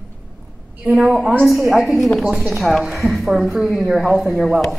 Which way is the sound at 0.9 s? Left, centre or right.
Centre.